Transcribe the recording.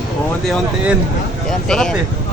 Unti-untiin. Unti-untiin. Sarap eh.